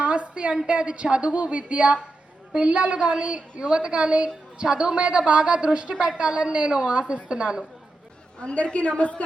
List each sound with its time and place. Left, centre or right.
0.0 s a sound: right
0.7 s a woman's voice: right
8.4 s a woman's voice: left